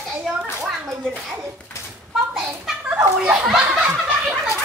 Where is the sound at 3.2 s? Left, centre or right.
Centre.